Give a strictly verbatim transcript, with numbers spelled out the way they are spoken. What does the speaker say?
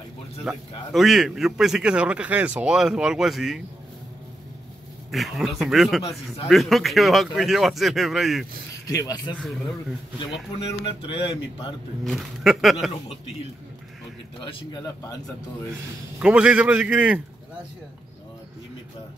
Hay bolsas de carne. Oye, yo pensé que se agarró una caja de sodas o algo así. No, no se Ve lo, ve lo que va a llevarse el Efraín. Te vas a zurrar. Le voy a poner una treda de mi parte. Una lomotil. Porque te va a chingar la panza todo esto. ¿Cómo se dice, Francisquini? Gracias. No, a ti, mi pa.